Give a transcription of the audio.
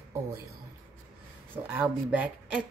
oil. So I'll be back at